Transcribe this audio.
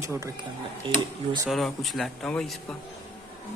छोड़ रखा है हमने। ये यो सारा कुछ लाइटा भाई इस पर।